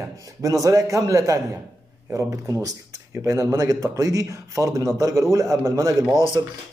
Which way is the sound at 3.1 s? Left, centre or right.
Right.